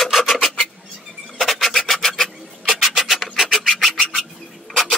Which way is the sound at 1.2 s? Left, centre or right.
Centre.